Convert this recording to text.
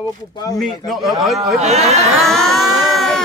No, ay, ay, ay, ay.